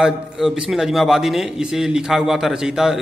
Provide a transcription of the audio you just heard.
बिस्मिल अजीमाबादी ने इसे लिखा हुआ था, रचयिता।